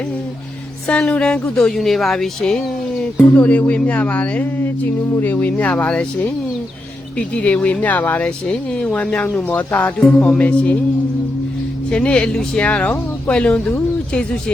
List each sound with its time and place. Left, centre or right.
0.9 s speech: centre
3.2 s speech: centre
11.9 s speech: centre